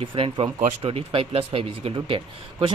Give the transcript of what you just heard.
Different from cost audit. 5 plus 5 is equal to 10. Question.